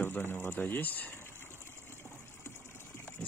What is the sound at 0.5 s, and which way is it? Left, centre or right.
Speech, left.